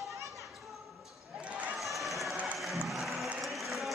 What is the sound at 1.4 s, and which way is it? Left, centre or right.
Basketball bounce, right.